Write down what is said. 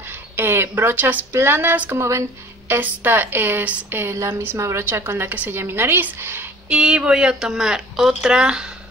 Brochas planas, como ven, esta es la misma brocha con la que sellé mi nariz. Y voy a tomar otra.